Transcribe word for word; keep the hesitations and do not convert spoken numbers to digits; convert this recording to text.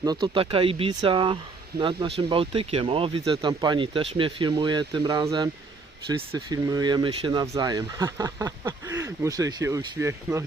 No to taka Ibiza nad naszym Bałtykiem. O, widzę, tam pani też mnie filmuje tym razem. Wszyscy filmujemy się nawzajem. Muszę się uśmiechnąć.